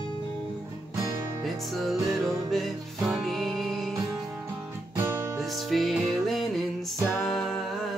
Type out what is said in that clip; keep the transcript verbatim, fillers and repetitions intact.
It's a little bit funny, this feeling inside.